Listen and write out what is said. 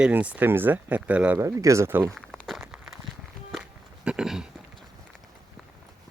Gelin sitemize hep beraber bir göz atalım.